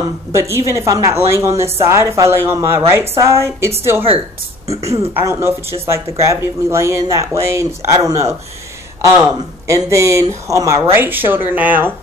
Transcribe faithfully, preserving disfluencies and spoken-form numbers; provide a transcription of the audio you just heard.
But even if I'm not laying on this side, if I lay on my right side, it still hurts. I don't know if it's just like the gravity of me laying that way. I don't know. Um, and then on my right shoulder now,